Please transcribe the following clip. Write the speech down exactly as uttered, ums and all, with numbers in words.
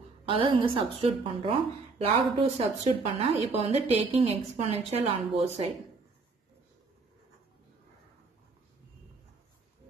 அதை இங்கே சப்ஸ்டியூட் பண்ணுறோம். Log two substitute பண்ணால் இப்போ வந்து taking exponential on both side.